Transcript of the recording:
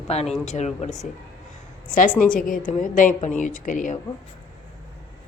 પાણીની જરૂર પડશે. છાશની જગ્યાએ તમે દહીં પણ યુઝ કરી શકો.